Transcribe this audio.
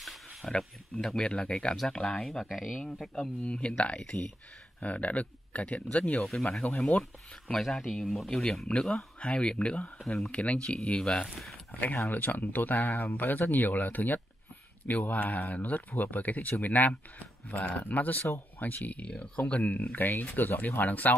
Đặc biệt là cái cảm giác lái và cái cách âm hiện tại thì đã được cải thiện rất nhiều phiên bản 2021. Ngoài ra thì một ưu điểm nữa, hai ưu điểm nữa khiến anh chị và khách hàng lựa chọn Toyota Vios rất nhiều là thứ nhất, điều hòa nó rất phù hợp với cái thị trường Việt Nam và mát rất sâu, anh chị không cần cái cửa gió điều hòa đằng sau.